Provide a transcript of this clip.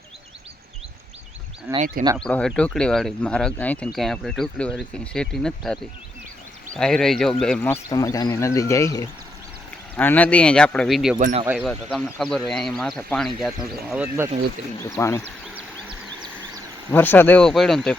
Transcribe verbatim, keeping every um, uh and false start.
અને અહીંથી આપણો હવે ઢોકળીવાળી માર્ગ, અહીંથી કંઈ આપણે ઢોકળીવાળી કંઈ સેટી નથી થતી. આવી રહી જો બે મસ્ત મજાની નદી જાય છે. આ નદી જ આપણે વિડીયો બનાવવા આવ્યા હતા, તમને ખબર હોય અહીંયા માથે પાણી જતું હતું, હવે બધું ઉતરી ગયું પાણી. વરસાદ એવો પડ્યો ને તો.